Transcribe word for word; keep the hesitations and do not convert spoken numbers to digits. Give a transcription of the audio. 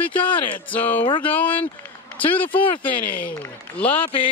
We got it, so we're going to the fourth inning. Lumpy.